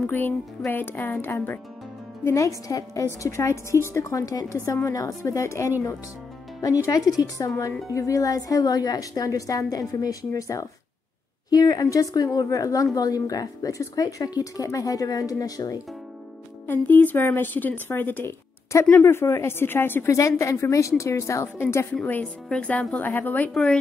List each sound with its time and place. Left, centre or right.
0.0 s a woman's voice: left
2.2 s speech: left
7.4 s a woman's voice: left
11.5 s a woman's voice: left
16.6 s a woman's voice: left
20.2 s speech: left
22.0 s a woman's voice: left
23.5 s speech: centre